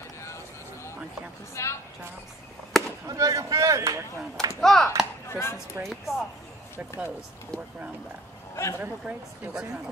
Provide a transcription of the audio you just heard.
On campus jobs, they accommodate all of that. They work around all of it. Christmas breaks, they're closed. They work around that. Whatever breaks, they work around.